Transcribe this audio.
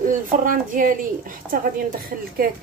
الفران ديالي حتى غادي ندخل الكيك.